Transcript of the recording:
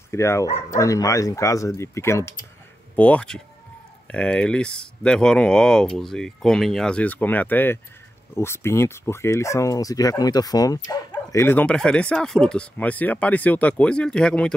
Criar animais em casa de pequeno porte, eles devoram ovos e comem, às vezes comem até os pintos, porque eles são, se tiver com muita fome, eles dão preferência a frutas, mas se aparecer outra coisa e ele tiver com muita